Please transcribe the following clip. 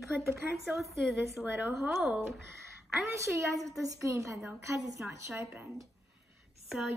Put the pencil through this little hole. I'm going to show you guys with this green pencil because it's not sharpened. So